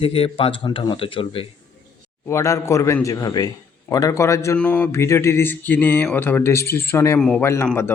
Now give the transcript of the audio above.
থেকে 5 ঘন্টার মতো চলবে। অর্ডার করবেন যেভাবে, অর্ডার করার জন্য ভিডিওটির স্ক্রিনে অথবা ডিসক্রিপশনে মোবাইল নাম্বার দেওয়া।